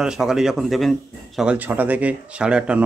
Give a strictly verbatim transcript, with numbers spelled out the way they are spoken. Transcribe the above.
সকালে যখন দেবেন, সকাল ছটা থেকে সাড়ে আটটা।